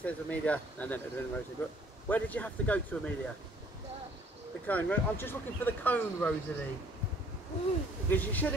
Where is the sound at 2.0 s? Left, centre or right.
Centre.